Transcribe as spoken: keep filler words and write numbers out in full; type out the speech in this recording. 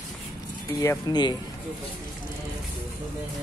ये अपनी।